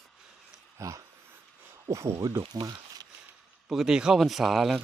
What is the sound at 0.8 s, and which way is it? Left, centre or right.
Speech, right.